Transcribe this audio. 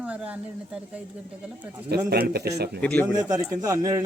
ಭಾನುವಾರ 12ನೇ ತಾರೀಕು 5 ಗಂಟೆಗೆಲ್ಲ ಪ್ರತಿಷ್ಠಾಪನೆ. 11ನೇ ತಾರೀಕಿಂದ 12.